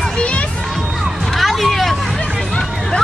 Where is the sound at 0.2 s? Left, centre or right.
Left.